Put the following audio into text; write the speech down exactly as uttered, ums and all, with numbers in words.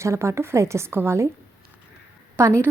నిమిషాల పాటు ఫ్రై చేసుకోవాలి. పనీరు.